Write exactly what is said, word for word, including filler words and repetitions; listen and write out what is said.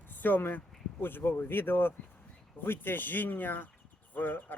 Сьоме учбове відео: витяжіння в.